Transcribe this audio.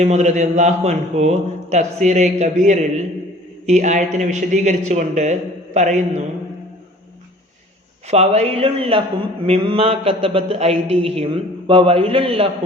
റളിയല്ലാഹു അൻഹു തഫ്സീറെ കബീറിൽ ഈ ആയത്തിനെ വിശദീകരിച്ചുകൊണ്ട് പറയുന്നു, ഫവൈലുൻ ലഹും മിമ്മാ കതബത്ത് ഐദീഹിം വവൈലുൻ ലഹും.